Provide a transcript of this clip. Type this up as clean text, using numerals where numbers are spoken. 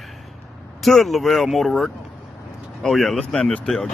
To Lavelle Motorwork. Oh yeah, let's stand this tailgate.